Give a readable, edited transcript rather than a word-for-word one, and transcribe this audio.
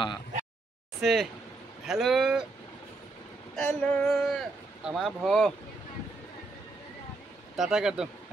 से hello hello हमारा भो टाटा कर दो।